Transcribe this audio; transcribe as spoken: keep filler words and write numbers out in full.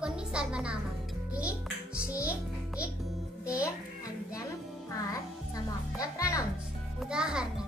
కొన్ని సర్వనామాలు. He, she, it, they and them are some of the pronouns. ఉదాహరణ.